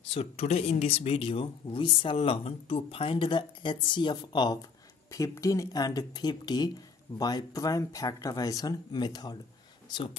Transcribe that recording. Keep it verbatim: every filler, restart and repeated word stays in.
So today in this video we shall learn to find the H C F of fifteen and fifty by prime factorization method. So